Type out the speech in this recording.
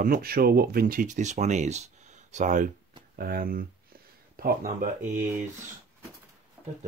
I'm not sure what vintage this one is. So, part number is.